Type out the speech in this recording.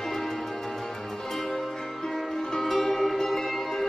(no speech)